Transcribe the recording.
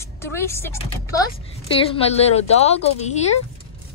360 Plus. Here's my little dog over here.